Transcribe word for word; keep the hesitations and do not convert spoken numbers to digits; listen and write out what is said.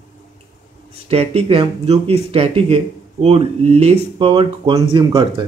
Static RAM जो कि static है वो less power consume करता है।